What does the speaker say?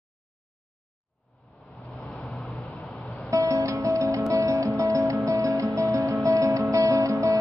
(no speech)